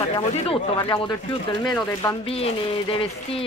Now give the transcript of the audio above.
Parliamo di tutto, parliamo del più, del meno, dei bambini, dei vestiti.